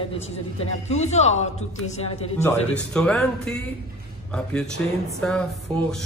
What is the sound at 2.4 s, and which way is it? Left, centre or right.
A man's voice, centre.